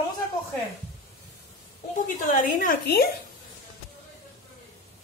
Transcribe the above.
Vamos a coger un poquito de harina aquí.